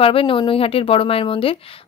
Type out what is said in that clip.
পারবেন নৈহাটির বড় মায়ের মন্দির।